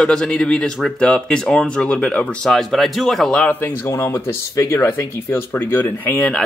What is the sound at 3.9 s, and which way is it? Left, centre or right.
Speech, left.